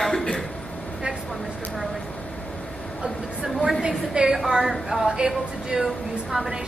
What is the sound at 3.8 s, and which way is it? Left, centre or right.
Speech, right.